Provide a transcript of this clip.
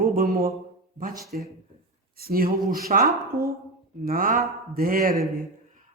Робимо, бачите, снігову шапку на дереві.